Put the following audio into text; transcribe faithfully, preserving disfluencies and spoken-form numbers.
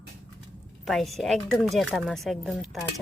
পাইছি, একদম জেতা মাছ, একদম তাজা।